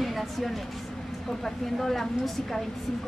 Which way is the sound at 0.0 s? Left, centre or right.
Centre.